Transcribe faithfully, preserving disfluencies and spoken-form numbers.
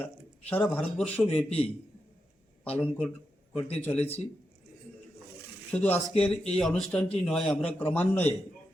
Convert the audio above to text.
সারা ভারতবর্ষব্যাপী পালন কর- করতে চলেছি। শুধু আজকের এই অনুষ্ঠানটি নয়, আমরা ক্রমান্বয়ে।